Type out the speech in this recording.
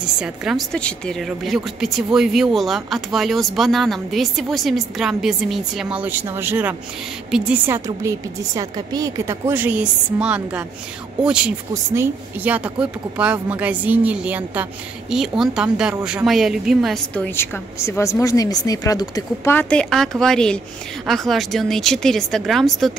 50 грамм, 104 рубля. Йогурт питьевой «Виола» от Валио с бананом, 280 грамм без заменителя молочного жира, 50 рублей 50 копеек. И такой же есть с манго. Очень вкусный. Я такой покупаю в магазине «Лента». И он там дороже. Моя любимая стоечка. Всевозможные мясные продукты. Купаты, акварель. Охлажденные 400 грамм, 100.